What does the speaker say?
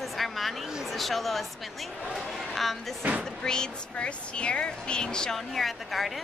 This is Armani. He's a Xoloitzcuintli. This is the breed's first year being shown here at the garden.